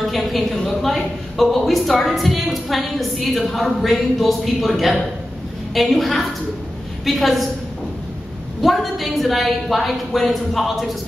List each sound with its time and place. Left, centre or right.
0.1 s a woman's voice: centre
8.5 s a woman's voice: centre